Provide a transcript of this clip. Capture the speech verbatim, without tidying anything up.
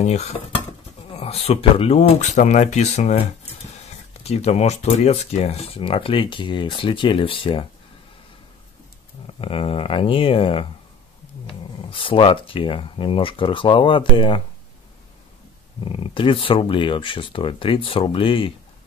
Них Суперлюкс там написаны. Какие-то, может, турецкие. Наклейки слетели все. Они сладкие, немножко рыхловатые. тридцать рублей вообще стоит. тридцать рублей.